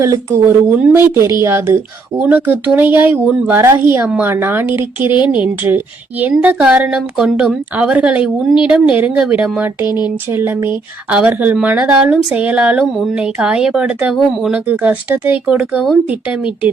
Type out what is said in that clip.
அவர்களுக்கு ஒரு உண்மை தெரியாது. உனக்கு துணையாய் உன் வராகி அம்மா நான் இருக்கிறேன் என்று. எந்த காரணம் கொண்டும் அவர்களை உன்னிடம் நெருங்க விடமாட்டேன் என் செல்லமே. அவர்கள் மனதாலும் செயலாலும் உன்னை காயப்படுத்தவும் உனக்கு கஷ்டத்தை கொடுக்கவும் திட்டமிட்டு.